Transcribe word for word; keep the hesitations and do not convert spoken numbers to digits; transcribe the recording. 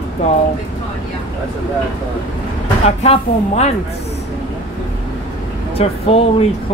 Though. Big pond, yeah. That's a bad pond. A couple months to fully